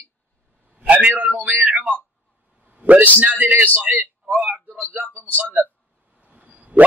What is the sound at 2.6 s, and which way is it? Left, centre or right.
A man's voice, right.